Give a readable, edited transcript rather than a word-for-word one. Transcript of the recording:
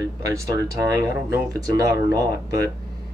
I started tying. I don't know if it's a knot or not, but